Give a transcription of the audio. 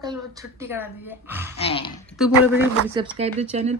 कल छुट्टी करा दी है। तू बोलो बेटे, subscribe the channel.